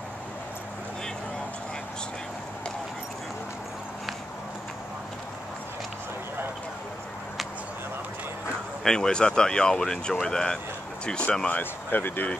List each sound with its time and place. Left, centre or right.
8.8 s speech: centre
11.4 s speech: left